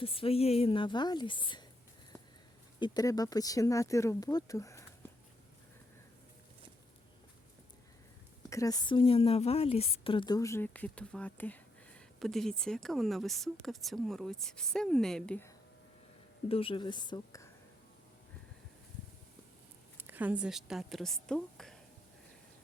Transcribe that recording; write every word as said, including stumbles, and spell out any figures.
До своєї Наваліс, і треба починати роботу. Красуня Наваліс продовжує квітувати. Подивіться, яка вона висока в цьому році. Все в небі. Дуже висока. Ханзештат Росток.